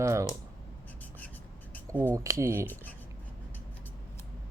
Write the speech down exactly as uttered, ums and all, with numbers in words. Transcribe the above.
าง คู่คี่